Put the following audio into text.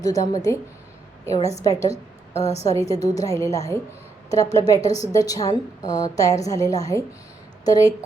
दुधामध्ये एवढाच batter, sorry, ते दूध राहिलेलं आहे. तर आपलं बॅटरसुद्धा छान तयार झालेलं आहे. तर एक.